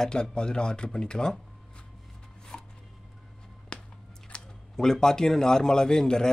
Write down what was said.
Catalogue பார்த்துட்டு order பண்ணிக்கலாம். உங்களுக்கு பார்த்தீங்கன்னா நார்மலாகவே இந்த